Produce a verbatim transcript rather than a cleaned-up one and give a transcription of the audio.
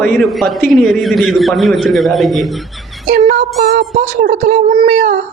வயிறு பத்திக்கின்னு எரியுதுடி இது பண்ணி வச்சிருக்க வேலைக்கு. என்னப்பா அப்பா சொல்றதெல்லாம் உண்மையா?